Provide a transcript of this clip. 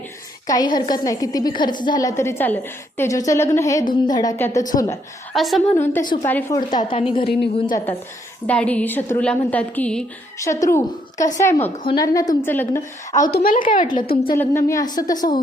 काही हरकत नाही, किती बी खर्च झाला तरी चालेल, तेजोचं लग्न हे धुमधडाक्यातच होणार, असं म्हणून ते सुपारी फोडतात आणि घरी निघून जातात. डॅडी शत्रूला म्हणतात की शत्रू, कसं आहे मग, होणार ना तुमचं लग्न? अहो, तुम्हाला काय वाटलं, तुमचं लग्न मी असं तसं होऊ